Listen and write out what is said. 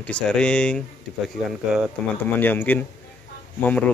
Di-sharing, dibagikan ke teman-teman yang mungkin memerlukan.